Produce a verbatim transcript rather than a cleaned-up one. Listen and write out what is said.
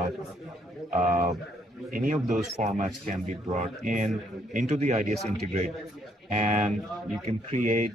Uh, any of those formats can be brought in into the I D S Integrate, and you can create.